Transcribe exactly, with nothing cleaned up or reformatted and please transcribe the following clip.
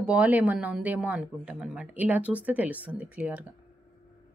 Ball ఏమన్నా ఉందేమో అనుకుంటాం అనమాట. ఇలా చూస్తే తెలుస్తుంది క్లియర్గా.